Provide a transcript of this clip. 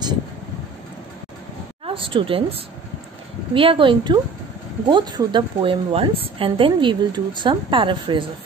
Now students, we are going to go through the poem once and then we will do some paraphrase of